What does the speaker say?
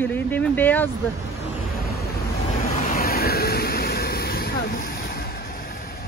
Demin beyazdı. Hadi.